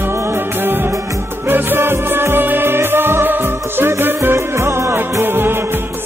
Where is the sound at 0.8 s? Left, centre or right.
Right.